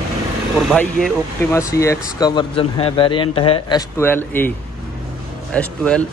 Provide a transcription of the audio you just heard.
और भाई ये ऑप्टिमा CX का वर्जन है, वेरिएंट है S12A।